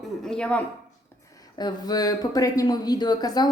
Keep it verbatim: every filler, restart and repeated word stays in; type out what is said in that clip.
Я вам в попередньому відео казала.